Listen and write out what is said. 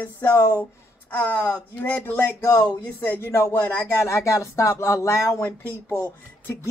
So you had to let go. You said, you know what, I got to stop allowing people to get.